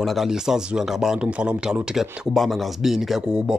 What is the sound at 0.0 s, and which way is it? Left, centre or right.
Speech, centre.